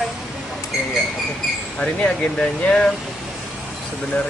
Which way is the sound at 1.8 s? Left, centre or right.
Centre.